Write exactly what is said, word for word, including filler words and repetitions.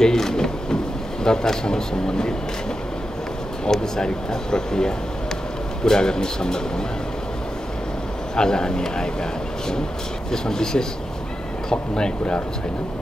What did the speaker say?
केही दर्तासँग सम्बन्धित औपचारिकता प्रक्रिया पुरा गर्ने सन्दर्भमा आज हामी आएका थियौँ। त्यसमा विशेष थप नयाँ कुराहरू छैनन्।